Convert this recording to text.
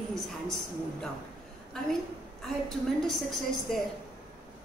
His hands smoothed out. I mean, I had tremendous success there.